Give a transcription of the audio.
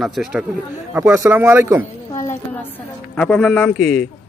চেষ্টা করি। আপু আসসালামু আলাইকুম। ওয়ালাইকুম আসসালাম। আপু আপনার নাম কি?